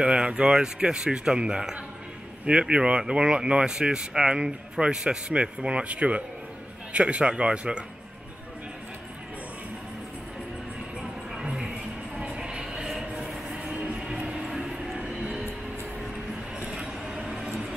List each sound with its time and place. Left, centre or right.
0.0 s speech: centre
12.4 s music: centre
17.0 s vehicle: centre